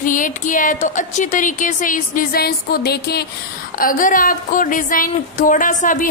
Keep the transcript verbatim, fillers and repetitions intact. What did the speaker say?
Create किया है। तो अच्छी तरीके से इस डिज़ाइन को देखें। अगर आपको डिज़ाइन थोड़ा सा भी